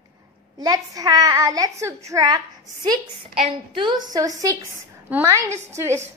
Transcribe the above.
Let's subtract 6 and 2. So 6 minus 2 is